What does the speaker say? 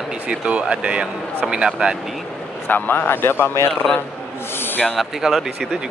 Di situ ada yang seminar tadi, sama ada pameran. Nggak ngerti kalau di situ juga.